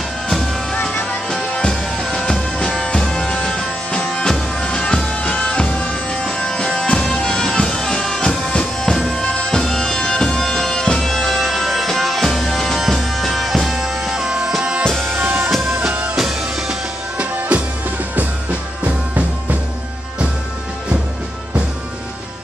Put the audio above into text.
(no speech)